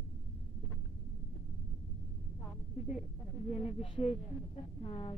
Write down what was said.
Bir de yeni bir şey.